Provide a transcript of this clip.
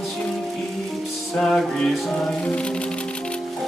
잎사귀 사이.